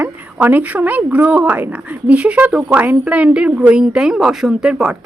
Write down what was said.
অনেক সময় গ্রো হয় না, বিশেষত কয়েন প্ল্যান্টের গ্রোয়িং টাইম বসন্তের পর।